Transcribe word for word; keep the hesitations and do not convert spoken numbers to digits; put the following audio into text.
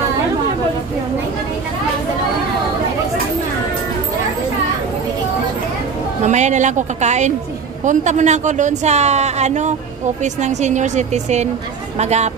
Mamaya na lang ko kakain. Punta muna ako doon sa ano, office ng senior citizen. Mag